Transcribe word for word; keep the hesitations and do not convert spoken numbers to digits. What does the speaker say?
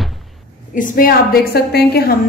इसमें आप देख सकते हैं कि हम।